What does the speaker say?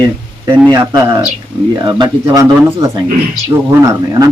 त्यांनी आता बाकीच्या बांधवांना सुद्धा सांगितलं, तो होणार नाही. आणि.